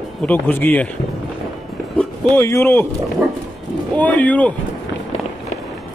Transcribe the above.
वो तो घुस गई है। ओ यूरो, ओ यूरो।